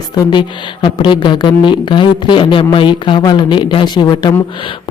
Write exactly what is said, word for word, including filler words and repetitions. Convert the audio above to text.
చేస్తుంది. అప్పుడే గగన్ని గాయత్రి అనే అమ్మాయి కావాలని డాష్ ఇవ్వటం.